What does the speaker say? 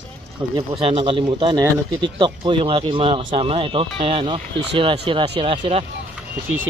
Huwag niyo po sanang kalimutan. Ayan, nagtitiktok po yung aking mga kasama. Ito, ayan, no. Sira, sira, sira, sira. Sisira.